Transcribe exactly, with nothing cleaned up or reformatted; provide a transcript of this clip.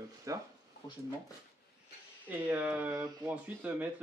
Plus tard, prochainement. Et euh, pour ensuite mettre